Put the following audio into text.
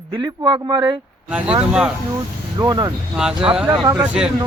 Dilip Waghmare, Mandesh news, Lonand. माझं आपल्या भागातील.